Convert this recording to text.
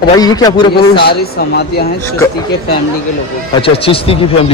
भाई ये क्या पूरा सारी समाधियां हैं चिश्ती के फैमिली के लोगों। अच्छा, चिश्ती की फैमिली।